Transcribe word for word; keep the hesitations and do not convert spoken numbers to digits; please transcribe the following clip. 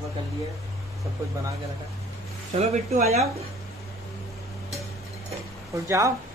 कर लिए, सब कुछ बना के रखा है। चलो बिट्टू आ जाओ, उठ जाओ।